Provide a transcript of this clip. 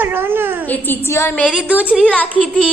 ये चीची और मेरी दूसरी राखी थी।